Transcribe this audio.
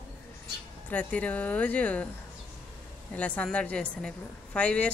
ప్రతిరోజు ఇలా సందడి చేస్తాను. ఇప్పుడు 5 ఇయర్స్.